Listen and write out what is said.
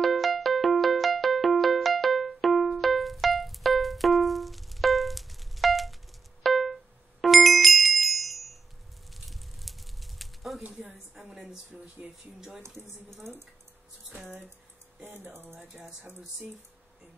Okay guys, I'm going to end this video here. If you enjoyed, please leave a like, subscribe, and all that jazz. Have a safe and